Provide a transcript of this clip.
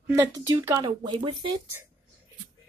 And that the dude got away with it.